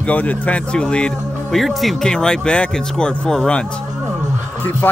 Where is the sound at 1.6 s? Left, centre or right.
Centre.